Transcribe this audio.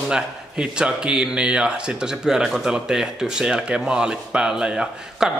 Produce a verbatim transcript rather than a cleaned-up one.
Hitsaa kiinni ja sitten on se pyöräkotelo tehty, sen jälkeen maalit päälle ja katsotaan.